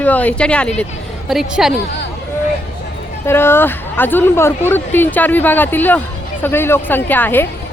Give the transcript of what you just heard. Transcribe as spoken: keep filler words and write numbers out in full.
ह्याच्याने आलेले आहेत, रिक्षानी. तर अ, अजून भरपूर तीन चार विभागातील सगळी लोकसंख्या आहे.